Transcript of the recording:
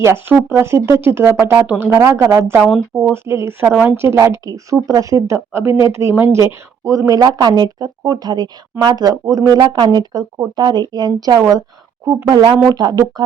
या सुप्रसिद्ध चित्रपटातून घराघरात जाऊन पोहोचलेली सर्वांची लाडकी सुप्रसिद्ध अभिनेत्री म्हणजे उर्मिला कानेटकर कोठारे. मात्र उर्मिला कानेटकर कोठारे यांच्यावर खूप भला मोठा दुःखा.